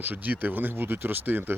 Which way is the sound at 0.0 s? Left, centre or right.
Right.